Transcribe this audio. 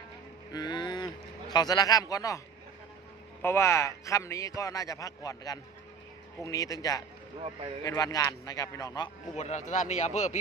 เข้าสารคามก่อนเนาะ เพราะว่าค่ำนี้ก็น่าจะพักผ่อนกัน พรุ่งนี้ถึงจะเป็นวันงานนะครับพี่น้องเนาะ อุบลราชธานี อำเภอพิ